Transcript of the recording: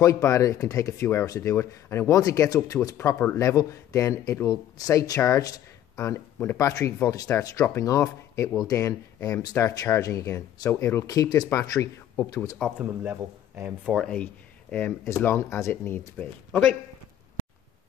Quite bad, it can take a few hours to do it. And then once it gets up to its proper level, then it will say charged, and when the battery voltage starts dropping off, it will then start charging again. So it'll keep this battery up to its optimum level for as long as it needs to be. Okay.